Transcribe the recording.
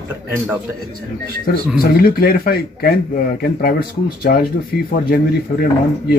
End of the examination. Sir, will you clarify, can private schools charge the fee for January, February month?